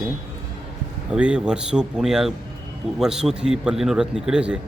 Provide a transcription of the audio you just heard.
હવે વર્ષો પુણ્યા વર્ષોથી પલ્લીનો રથ નીકળે છે.